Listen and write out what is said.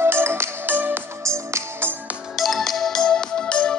(no speech)